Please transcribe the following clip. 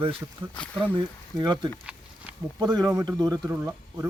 പ്രദേശത്ത് അത്ര നീളത്തിൽ 30 കിലോമീറ്റർ ദൂരത്തിലുള്ള ഒരു